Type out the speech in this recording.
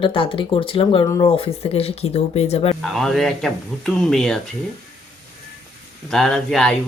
তাড়াতাড়ি করছিলাম, কারণ ওর অফিস থেকে এসে খিদেও পেয়ে যাবে। আমাদের একটা ভুতুম মেয়ে আছে, তার আজকে আই।